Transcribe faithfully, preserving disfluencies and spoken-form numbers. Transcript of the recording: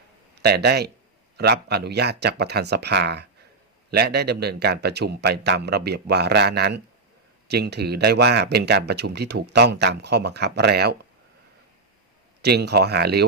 แต่ได้รับอนุญาตจากประธานสภา และได้ดำเนินการประชุมไปตามระเบียบวาระนั้น จึงถือได้ว่าเป็นการประชุมที่ถูกต้องตามข้อบังคับแล้ว จึงขอหารือ